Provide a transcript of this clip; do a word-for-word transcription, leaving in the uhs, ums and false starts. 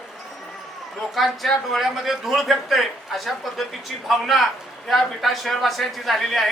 लोकांच्या डोळ्यामध्ये धूळ फेकते अशा पद्धतीची भावना या विटा शहरवासियांची झालेली आहे.